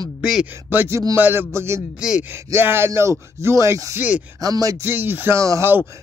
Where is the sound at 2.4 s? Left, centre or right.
Right.